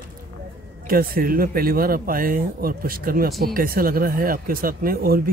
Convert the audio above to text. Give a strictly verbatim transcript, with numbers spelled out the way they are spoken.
क्या सीरियल में पहली बार आप आए हैं और पुष्कर में आपको कैसा लग रहा है? आपके साथ में और भी।